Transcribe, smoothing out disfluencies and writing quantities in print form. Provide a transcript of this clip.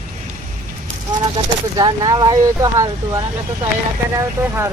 આના કરતા તો ઝાડ ના વાવ્યું હોય તો સારું હતું, આના કરતા તો અહીં કર્યા હોય તો સારું.